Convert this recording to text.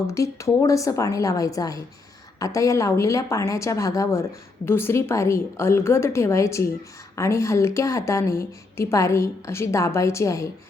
अगदी थोडंसं पाणी लावायचं आहे. आता या लावलेल्या पाण्याच्या भागावर दुसरी पारी अलगद ठेवायची आणि हलक्या हाताने ती पारी अशी दाबायची आहे.